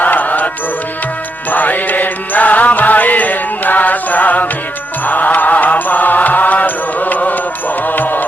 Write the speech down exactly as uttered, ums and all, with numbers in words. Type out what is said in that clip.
করি। মাইরেন না, মাইরেন না স্বামী আমার।